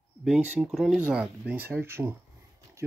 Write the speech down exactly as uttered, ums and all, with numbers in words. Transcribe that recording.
Bem sincronizado, bem certinho. Aqui.